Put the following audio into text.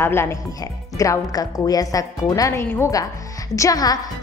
नहीं है। ग्राउंड का कोई ऐसा कोना नहीं होगा जहां।